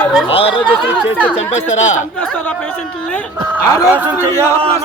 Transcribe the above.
ఆరోగ్యశ్రీ చేస్తే చంపేస్తారా? చంపేస్తారా పేషెంట్లని? ఆపరేషన్ చేయాలా?